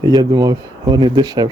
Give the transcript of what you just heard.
Я думав, вони дешевші.